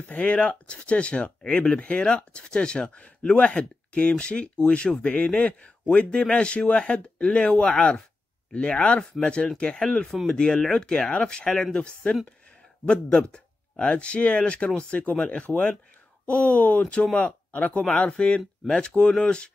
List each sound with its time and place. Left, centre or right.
0.1 s a man's voice: left